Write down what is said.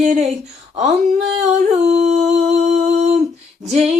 Gerek anlıyorum.